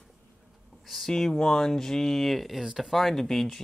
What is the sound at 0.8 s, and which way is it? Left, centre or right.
Speech, centre.